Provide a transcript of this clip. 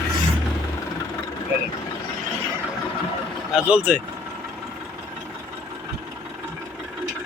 হ্যাঁ, চলছে।